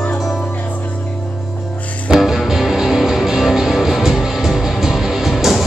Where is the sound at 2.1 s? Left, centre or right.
Centre.